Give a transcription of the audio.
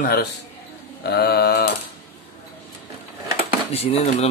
Harus di sini teman-teman.